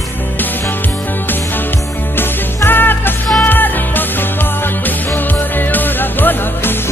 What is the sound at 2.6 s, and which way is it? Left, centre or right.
Music, left.